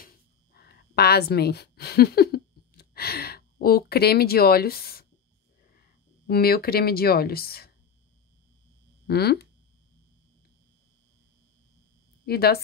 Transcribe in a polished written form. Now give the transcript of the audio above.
Pasmem. O creme de olhos. O meu creme de olhos. E dá